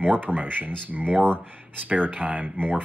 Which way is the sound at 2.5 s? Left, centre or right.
Right.